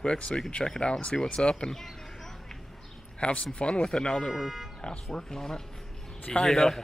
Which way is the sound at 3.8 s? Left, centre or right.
Centre.